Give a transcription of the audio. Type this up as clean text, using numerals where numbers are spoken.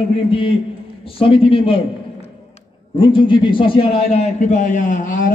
निम्ति समिति member रुङचुङ GP ससिया राईलाई कृपया यहाँ आएर।